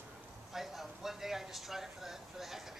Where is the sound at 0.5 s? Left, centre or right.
Centre.